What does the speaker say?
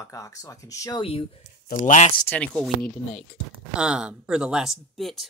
Ock so I can show you the last tentacle we need to make, or the last bit.